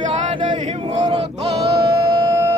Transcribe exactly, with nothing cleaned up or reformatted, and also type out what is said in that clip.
عليهم ولا الضالين.